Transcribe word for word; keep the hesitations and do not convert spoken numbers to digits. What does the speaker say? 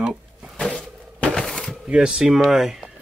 Nope. You guys see my